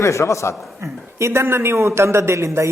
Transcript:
ಶ್ರಮ ಸಾಕು. ಇದನ್ನ ನೀವು ತಂದದ್ದೆಲ್ಲಿಂದ?